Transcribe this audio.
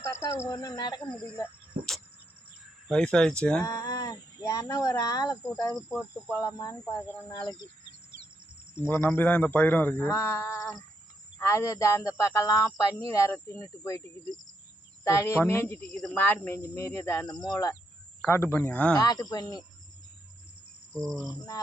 பார்த்தா ஒன்றும் நடக்க முடியல. வயசாயிடுச்சு. ஏன்னா ஒரு ஆளை கூட்டாவது போட்டு போகலாமான்னு பார்க்குறேன் நாளைக்கு. உங்களை நம்பி தான் இந்த பயிரும் இருக்குது. அது அந்த பக்கம்லாம் பண்ணி வேற தின்னுட்டு போயிட்டுக்குது. தழையை மேய்ஞ்சிட்டுக்குது, மாடு மேய்ஞ்சி மாரி அது அந்த மூளை. காட்டு பன்னியா? காட்டு பண்ணி. ஓ. நான்.